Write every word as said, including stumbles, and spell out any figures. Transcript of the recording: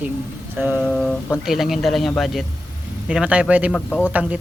So, konti lang yung dala niya budget. Hindi naman tayo pwede magpautang dito.